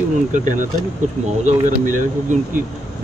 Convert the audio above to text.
उनका कहना था कि कुछ मुआवजा वगैरह मिलेगा क्योंकि उनकी।